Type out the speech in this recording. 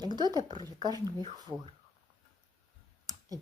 Анекдоти про лікарню і хворих.